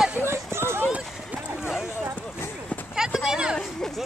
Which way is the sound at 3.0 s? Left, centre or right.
Centre.